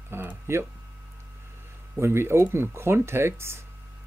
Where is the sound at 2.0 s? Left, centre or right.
Right.